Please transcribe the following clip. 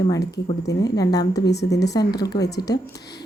മടക്കി കൊടുത്തിന്. രണ്ടാമത്തെ പീസ് ഇതിന്റെ സെൻറ്ററിലേക്ക് വെച്ചിട്ട്.